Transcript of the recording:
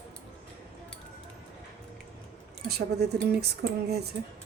अशा पद्धतीने मिक्स करून घ्यायचं.